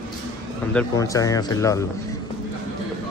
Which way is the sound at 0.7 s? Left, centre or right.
Centre.